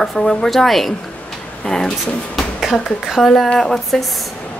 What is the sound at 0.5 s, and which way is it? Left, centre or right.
Speech, centre.